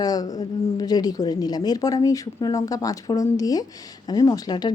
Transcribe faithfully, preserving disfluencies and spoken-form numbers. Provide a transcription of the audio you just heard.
Ready করে নিলাম। এরপর আমি শুকনো লঙ্কা পাঁচ ফোড়ন দিয়ে আমি মশলাটা।